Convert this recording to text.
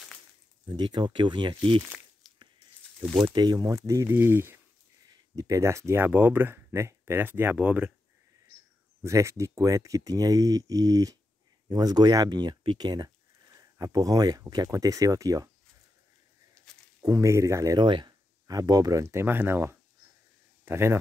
No dia que eu vim aqui, eu botei um monte de pedaço de abóbora, né? Pedaço de abóbora. Os restos de coentro que tinha e umas goiabinhas pequenas. A porra, olha o que aconteceu aqui, ó. Comer, galera, olha. A abóbora, não tem mais não, ó. Tá vendo?